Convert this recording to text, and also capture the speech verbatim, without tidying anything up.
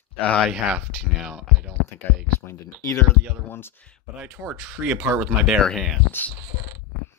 I have to now. I don't think I explained in either of the other ones, but I tore a tree apart with my bare hands.